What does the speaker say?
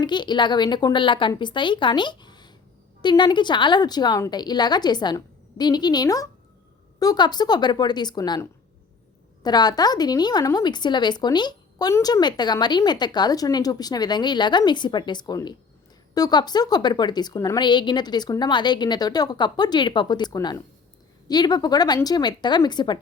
ఇలాగ వెన్నకుండల్లా కనిపిస్తాయి, కానీ తినడానికి చాలా రుచిగా ఉంటాయి. ఇలాగా చేశాను. దీనికి నేను 2 కప్స్ కొబ్బరి పొడి తీసుకున్నాను. తర్వాత దీనిని మనము మిక్సీలో వేసుకొని కొంచెం మెత్తగా, మరీ మెత్తగా కాదు, చూడండి నేను చూపించిన విధంగా ఇలాగా మిక్సీ పట్టేసుకోండి. 2 కప్స్ కొబ్బరి పొడి తీసుకున్నాను. మనం ఏ గిన్నెతో తీసుకుంటామో అదే గిన్నెతోటి 1 కప్పు జీడిపప్పు తీసుకున్నాను. జీడిపప్పు కూడా మంచిగా మెత్తగా మిక్సీ.